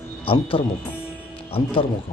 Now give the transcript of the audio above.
అంతర్ముఖం. అంతర్ముఖం.